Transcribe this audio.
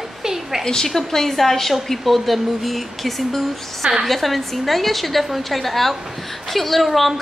Favorite. And she complains that I show people the movie Kissing Booth. So if you guys haven't seen that, you guys should definitely check that out. Cute little rom.